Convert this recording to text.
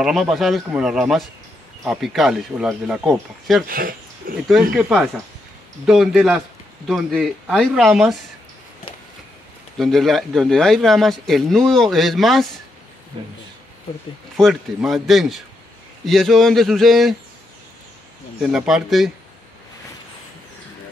Ramas basales como las ramas apicales o las de la copa, ¿cierto? Entonces, ¿qué pasa? Donde hay ramas, el nudo es más fuerte, más denso. ¿Y eso dónde sucede? En la parte